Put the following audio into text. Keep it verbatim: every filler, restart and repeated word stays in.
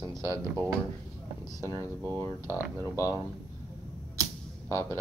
Inside the bore, the center of the bore, top, middle, bottom. Pop it.